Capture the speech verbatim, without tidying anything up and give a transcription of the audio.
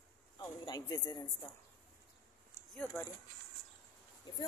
Oh, we like visit and stuff. Yeah, buddy. You feel?